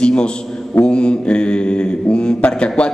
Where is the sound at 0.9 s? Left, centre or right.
Centre.